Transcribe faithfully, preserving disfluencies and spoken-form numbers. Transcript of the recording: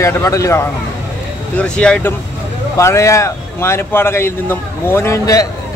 ഇടപെടലുകളാണ്. തീർച്ചയായിട്ടും പഴയ മാനുപ്പാട കയ്യിൽ നിന്നും മോനുവിന്റെ.